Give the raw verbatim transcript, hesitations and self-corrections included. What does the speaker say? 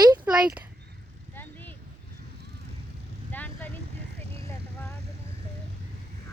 Flight. దాన్ని దాంట్లో నుంచి చూస్తే నీళ్ళు ఎంత బాగా.